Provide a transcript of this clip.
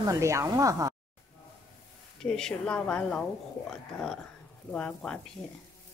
那凉了哈。这是拉完老火的六安瓜片。